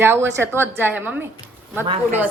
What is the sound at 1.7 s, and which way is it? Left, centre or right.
Speech, centre.